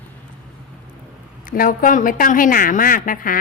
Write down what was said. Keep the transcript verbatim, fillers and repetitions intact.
เราก็ไม่ต้องให้หนามากนะคะ